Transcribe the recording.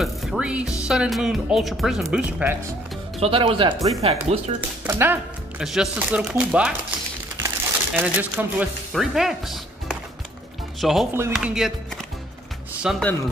Three Sun and Moon Ultra Prism booster packs. So I thought it was that 3-pack blister, but nah, it's just this little cool box, and it just comes with 3 packs. So hopefully we can get something.